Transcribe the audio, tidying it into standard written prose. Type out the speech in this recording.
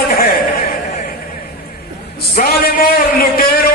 है। जालिमों और लुटेरों।